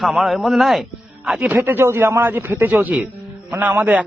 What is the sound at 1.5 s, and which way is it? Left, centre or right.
A man's voice, right.